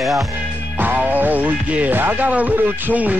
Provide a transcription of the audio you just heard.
Oh yeah, I got a little tune.